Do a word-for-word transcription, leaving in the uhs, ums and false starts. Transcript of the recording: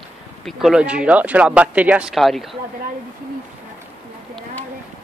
Piccolo giro, c'è la batteria scarica. Laterale di sinistra, laterale.